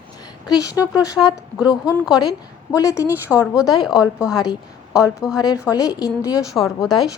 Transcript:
কৃষ্ণপ্রসাদ গ্রহণ করেন বলে তিনি সর্বদাই অল্পহারী। অল্পহারের ফলে ইন্দ্রিয় সর্বদাই।